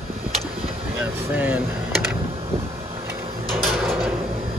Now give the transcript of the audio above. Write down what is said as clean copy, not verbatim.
I got a fan.